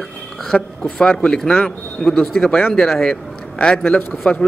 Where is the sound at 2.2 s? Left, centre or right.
Centre.